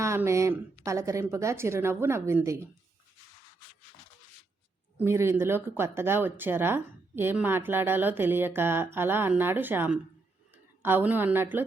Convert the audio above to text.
ఆమె పలకరింపుగా చిరునవ్వు నవ్వింది. మీరు ఇందులోకి కొత్తగా వచ్చారా? ఏం మాట్లాడాలో తెలియక అలా అన్నాడు శ్యామ్. అవును అన్నట్లు.